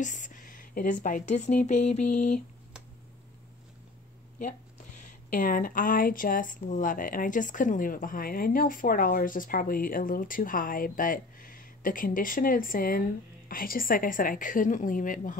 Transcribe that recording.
It is by Disney Baby. Yep. And I just love it. And I just couldn't leave it behind. I know $4 is probably a little too high, but the condition it's in, I just, like I said, I couldn't leave it behind.